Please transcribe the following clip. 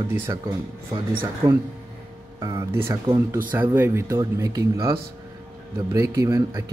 This account to survive without making loss, the break even.